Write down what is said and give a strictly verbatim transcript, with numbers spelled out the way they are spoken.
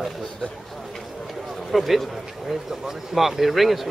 Probably is. Might be a ring or something.